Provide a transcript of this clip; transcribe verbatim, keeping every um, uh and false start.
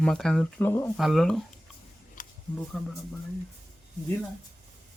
મકાન રોટલો, આલડો, ભૂખા બરાબર જીલા.